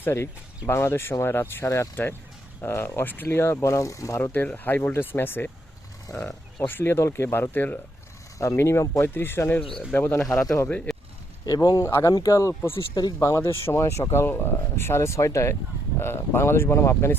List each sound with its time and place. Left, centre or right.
0.0 s speech: left
1.6 s speech: left
2.6 s speech: left
4.2 s speech: left
6.1 s speech: left
6.6 s speech: left
8.4 s speech: left
10.4 s speech: left
10.9 s a sound: centre
11.4 s speech: left
12.3 s speech: left
12.9 s speech: left
13.2 s speech: left